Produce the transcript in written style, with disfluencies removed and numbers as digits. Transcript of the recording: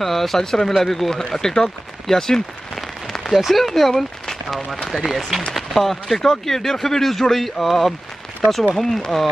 ساجد سره ملاویږو. ټیک ټاک یاسین، یاسین دی اول. او ما ته یاسین. ها، ټیک ټاک کې ډېر ښه ویډیوز جوړوي، تاسو به هم.